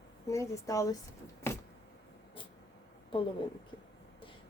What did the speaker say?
Не дісталось половинки.